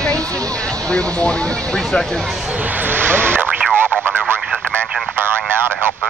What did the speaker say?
3 in the morning, 3 seconds. Endeavour's two orbital maneuvering system engines firing now to help boost.